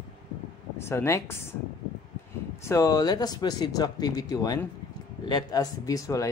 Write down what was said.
So next, so let us proceed to activity 1. Let us visualize.